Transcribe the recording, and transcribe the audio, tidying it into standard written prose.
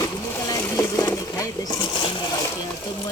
Blue colour দিয়ে দিবানি খাই দেশ।